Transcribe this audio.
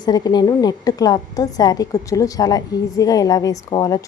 నేను net cloth sari కుచ్చులు చాలా ఈజీగా ఎలా వేసుకోవాలో.